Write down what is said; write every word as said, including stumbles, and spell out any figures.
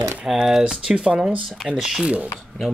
It has two funnels and the shield. No.